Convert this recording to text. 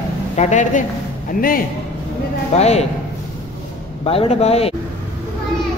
टाटा कर दे अन्ने, bye bye बेटा बाय।